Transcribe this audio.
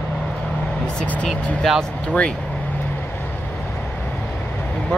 May 16th, 2003.